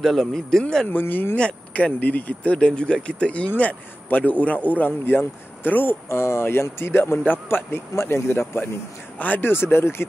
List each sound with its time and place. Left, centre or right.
0.0 s speech: centre
0.8 s a man's voice: left
1.3 s a man's voice: left
6.0 s a man's voice: left
9.5 s a man's voice: left